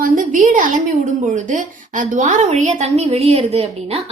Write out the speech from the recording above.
வந்து வீடு அலம்பி விடும் பொழுது துவாரம் வழியா தண்ணி வெளியேறுது அப்படின்னா